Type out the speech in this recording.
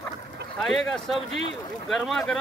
खाइएगा सब्जी वो गर्मा गर्म।